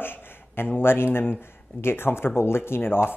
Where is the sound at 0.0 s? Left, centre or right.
Left.